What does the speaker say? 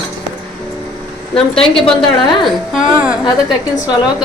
ನಮ್ಮ ತಂಗಿ ಬಂದಾಳ. ಅದಕ್ಕೆ ಅಕ್ಕಿನ ಸಲುವಾಗಿ.